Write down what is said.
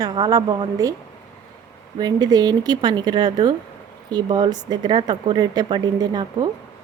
చాలా బాగుంది. వెండి దేనికి పనికిరాదు. ఈ బౌల్స్ దగ్గర తక్కువ రేటే పడింది నాకు.